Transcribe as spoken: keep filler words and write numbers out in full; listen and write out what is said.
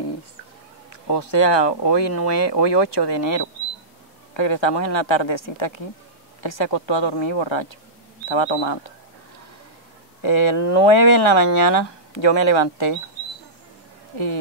O sea, hoy, nueve, hoy ocho de enero. Regresamos en la tardecita aquí. Él se acostó a dormir borracho, estaba tomando. El nueve en la mañana yo me levanté y